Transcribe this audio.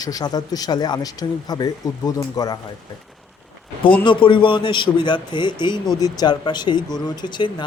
1977 সালে আনুষ্ঠানিকভাবে উদ্বোধন করা হয়। পণ্য পরিবহনের সুবিধার্থে এই নদীর চারপাশেই গড়ে উঠেছে।